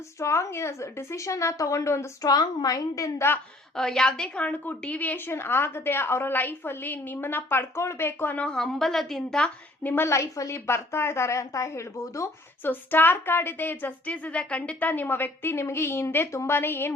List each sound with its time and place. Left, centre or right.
0.2 s a woman's voice: left
2.2 s a woman's voice: left
3.2 s a woman's voice: left
3.8 s a woman's voice: centre; by 8.4 s left
8.5 s a woman's voice: centre
9.8 s a woman's voice: left
12.6 s a woman's voice: left